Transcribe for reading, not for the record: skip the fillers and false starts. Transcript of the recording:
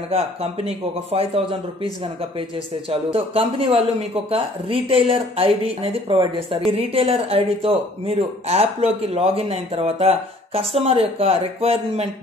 కనుక కంపెనీకి ఒక 5,000 రూపీస్ కనుక పే చేస్తే చాలు. సో కంపెనీ వాళ్ళు మీకు ఒక రీటైలర్ ఐడి అనేది ప్రొవైడ్ చేస్తారు. ఈ రీటైలర్ ఐడితో మీరు యాప్ లోకి లాగిన్ అయిన తర్వాత కస్టమర్ యొక్క రిక్వైర్మెంట్